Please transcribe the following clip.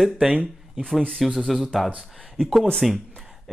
Tem influencia os seus resultados. E como assim?